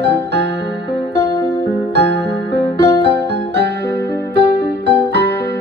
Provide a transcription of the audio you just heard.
(no speech)